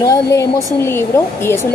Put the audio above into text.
No leemos un libro y eso.